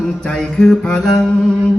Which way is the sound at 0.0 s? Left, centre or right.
Centre.